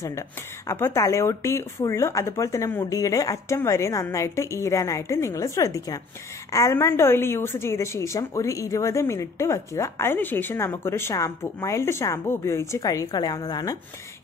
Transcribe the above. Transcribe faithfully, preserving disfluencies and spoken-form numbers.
ഉണ്ട്. അപ്പോൾ തലയോട്ടി ഫുള്ള് അതുപോലെ തന്നെ മുടിയുടെ അറ്റം വരെ നന്നായിട്ട് ഈരാനായിട്ട് നിങ്ങൾ ശ്രദ്ധിക്കണം. Almond oil use ചെയ്ത ശേഷം ഒരു ഇരുപത് മിനിറ്റ് വയ്ക്കുക. അതിനുശേഷം നമുക്കൊരു shampoo, mild shampoo ഉപയോഗിച്ച് കഴുകിക്കളയാവുന്നതാണ്.